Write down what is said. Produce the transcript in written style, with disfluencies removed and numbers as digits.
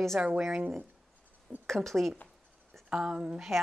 Are wearing complete